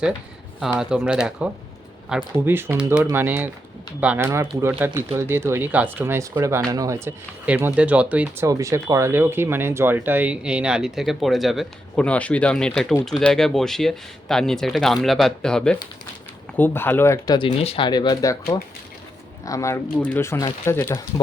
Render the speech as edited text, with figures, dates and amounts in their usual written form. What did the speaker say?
তোমরা দেখো। আর খুবই সুন্দর মানে বানানো, আর পুরোটা পিতল দিয়ে তৈরি, কাস্টমাইজ করে বানানো হয়েছে। এর মধ্যে যত ইচ্ছা অভিষেক করালেও কি মানে জলটা এই নালি থেকে পড়ে যাবে, কোনো অসুবিধা হবে না। এটা একটা উঁচু জায়গায় বসিয়ে তার নিচে একটা গামলা পাততে হবে। খুব ভালো একটা জিনিস। আর এবার দেখো আমার গুল্লু সোনারটা যেটা।